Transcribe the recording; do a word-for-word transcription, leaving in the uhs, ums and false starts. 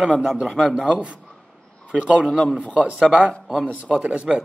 بن عبد الرحمن بن عوف في قول أنه من الفقهاء السبعة وهو من الثقات الأثبات.